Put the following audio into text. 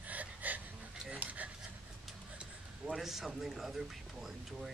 Okay. What is something other people enjoy?